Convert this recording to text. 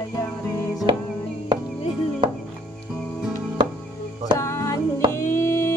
Yang ri sai. Sandi.